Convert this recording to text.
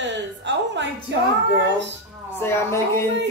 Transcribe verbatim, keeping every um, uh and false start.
Oh my Good job, girl. Say I'm making.